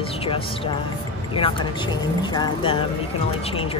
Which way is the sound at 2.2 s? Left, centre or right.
Centre.